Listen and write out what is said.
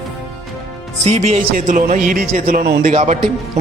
CBI చేతిలోనో ED చేతిలోనో ఉంది కాబట్టి.